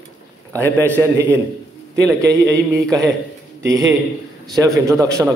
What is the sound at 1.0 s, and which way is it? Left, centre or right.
A man's voice, centre.